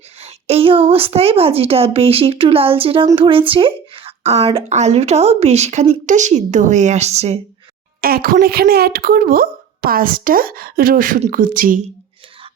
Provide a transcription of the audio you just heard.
এই অবস্থায় ভাজিটা বেশ একটু লালচে রং ধরেছে আর আলুটাও বেশ খানিকটা সিদ্ধ হয়ে আসছে। এখন এখানে অ্যাড করব 5টা রসুন কুচি।